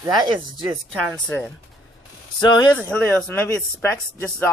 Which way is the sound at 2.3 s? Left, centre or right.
Centre.